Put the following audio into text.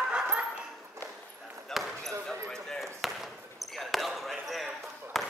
That's a double. You got a double right there. You got a double right there.